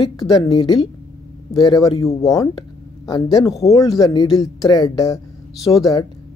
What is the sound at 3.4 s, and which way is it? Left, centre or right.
Speech, centre.